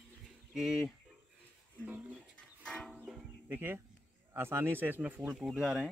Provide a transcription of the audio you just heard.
कि देखिए आसानी से इसमें फूल टूट जा रहे हैं।